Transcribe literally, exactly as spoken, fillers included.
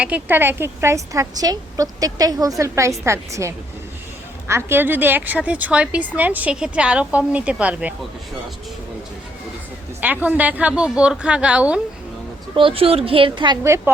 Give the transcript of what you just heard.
এক একটার এক এক প্রাইস থাকছে, প্রত্যেকটাই হোলসেল প্রাইস থাকছে। আর কেউ যদি একসাথে ছয় পিস নেন, সেক্ষেত্রে আরো কম নিতে পারবে। এখন দেখাবো বোরখা গাউন, প্রচুর ঘের থাকবে।